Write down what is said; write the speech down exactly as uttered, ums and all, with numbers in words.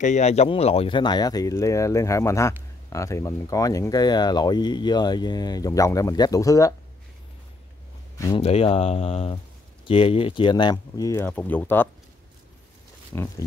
Cây giống loài như thế này á, thì liên hệ mình ha. À, thì mình có những cái loại vòng vòng để mình ghép đủ thứ á, để uh, chia với chia anh em với phục vụ Tết. Ừ, thì.